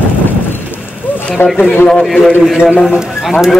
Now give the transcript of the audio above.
Subject to ladies and gentlemen, Andre.